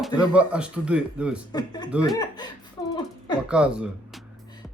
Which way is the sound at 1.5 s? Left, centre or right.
Centre.